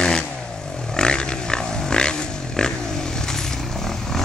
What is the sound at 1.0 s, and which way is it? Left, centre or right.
Pig, centre.